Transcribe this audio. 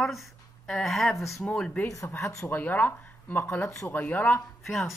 Have small page، صفحات صغيرة، مقالات صغيرة فيها.